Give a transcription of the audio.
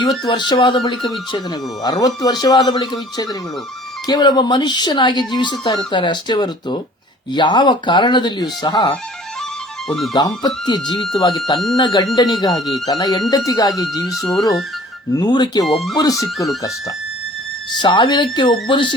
50 ವರ್ಷವಾದ ಬಳಿಕ ವಿಚ್ಛೇದನಗಳು, 60 ವರ್ಷವಾದ ಬಳಿಕ ವಿಚ್ಛೇದನಗಳು. ಕೇವಲ ಒಬ್ಬ ಮನುಷ್ಯನಾಗಿ ಜೀವಿಸುತ್ತಾ ಇರ್ತಾರೆ ಅಷ್ಟೇ ಹೊರತು ಯಾವ ಕಾರಣದಲ್ಲಿಯೂ ಸಹ ಒಂದು ದಾಂಪತ್ಯ ಜೀವಿತವಾಗಿ ತನ್ನ ಗಂಡನಿಗಾಗಿ, ತನ್ನ ಹೆಂಡತಿಗಾಗಿ ಜೀವಿಸುವವರು 100ಕ್ಕೆ ಒಬ್ಬರು ಸಿಕ್ಕಲು ಕಷ್ಟ, 1000ಕ್ಕೆ ಒಬ್ಬರು.